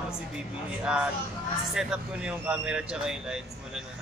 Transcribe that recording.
Si BB at set up ko na yung camera tsaka yung lights muna na.